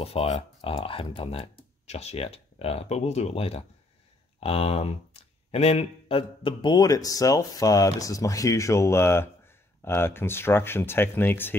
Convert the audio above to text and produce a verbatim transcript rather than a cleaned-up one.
Uh, I haven't done that just yet, uh, but we'll do it later. Um, and then uh, the board itself, uh, this is my usual uh, uh, construction techniques here.